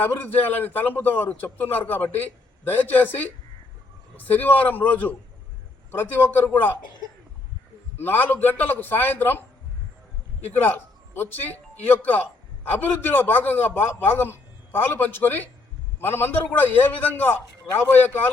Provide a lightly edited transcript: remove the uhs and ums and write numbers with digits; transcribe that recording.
అభివృద్ధి చేయాలని తలంపుతో వారు చెప్తున్నారు. కాబట్టి దయచేసి శనివారం రోజు ప్రతి ఒక్కరు కూడా 4 గంటలకు సాయంత్రం ఇక్కడ వచ్చి ఈ యొక్క అభివృద్ధిలో భాగంగా పాలు పంచుకొని మనమందరూ కూడా ఏ విధంగా రాబోయే కాలం.